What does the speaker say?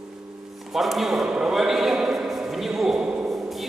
Партнера провалили в него. И